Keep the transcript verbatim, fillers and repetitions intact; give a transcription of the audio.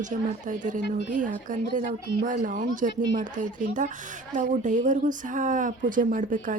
ಪೂಜೆ ಮಾಡ್ತಾ ಇದ್ದಾರೆ ನೋಡಿ. ಯಾಕಂದರೆ ನಾವು ತುಂಬ ಲಾಂಗ್ ಜರ್ನಿ ಮಾಡ್ತಾ ಇದ್ರಿಂದ ನಾವು ಡ್ರೈವರ್ಗೂ ಸಹ ಪೂಜೆ ಮಾಡಬೇಕಾ.